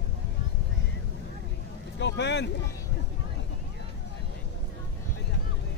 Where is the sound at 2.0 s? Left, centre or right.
Left.